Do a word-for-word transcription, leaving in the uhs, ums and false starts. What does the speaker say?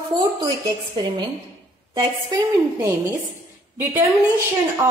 Fourth week experiment. The experiment name is Determination.